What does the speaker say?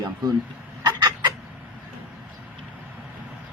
ยงขึ้น